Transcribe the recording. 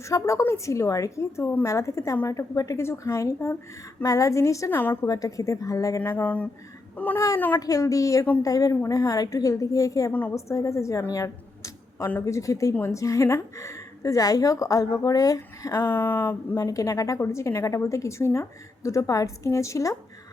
সব রকমই ছিল আর কি। তো মেলা থেকে তেমন একটা খুব একটা কিছু খাইনি, কারণ মেলার জিনিসটা না আমার খুব একটা খেতে ভাল লাগে না, কারণ মনে হয় not healthy এরকম টাইপের মনে হয়। আর একটু হেলদি খেয়ে খেয়ে এমন অবস্থা হয়ে গেছে যে আমি আর অন্য কিছু খেতেই মন চায় না। তো যাই হোক, অল্প করে মানে কেনাকাটা করেছি। কেনাকাটা বলতে কিছুই না, দুটো পার্স কিনেছিলাম।